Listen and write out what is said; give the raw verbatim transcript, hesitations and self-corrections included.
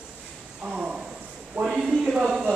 Um, what do you think about the